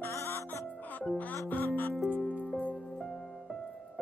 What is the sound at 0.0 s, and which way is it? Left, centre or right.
Music, left.